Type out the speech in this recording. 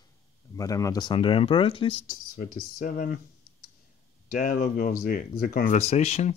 But I'm not a Thunder Emperor, at least. 37. Dialogue of the conversation.